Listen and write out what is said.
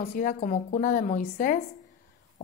Conocida como Cuna de Moisés.